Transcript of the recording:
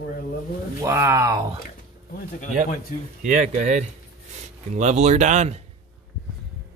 Wow. Only took like 0.2. Yeah, go ahead. You can level her down.